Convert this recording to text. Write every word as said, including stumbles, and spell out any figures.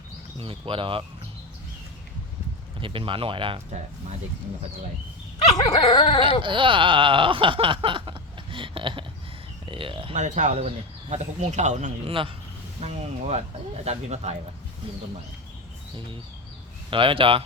ไม่กลัวดอก มันเห็นเป็นหมาหน่อยได้ ใช่มาเด็กไม่ค่อยเท่าไหร่ เออ มาแต่เช้าเลยวันนี้ มาแต่หกโมงเช้านั่งอยู่ เนาะ นั่งว่าเอ้ยอาจารย์พินมาถ่ายวะอยู่บนต้นไม้ อร่อยไหมจ๊ะ?